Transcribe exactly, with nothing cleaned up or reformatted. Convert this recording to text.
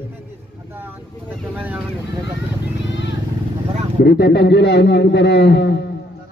Berita panggilan kepada.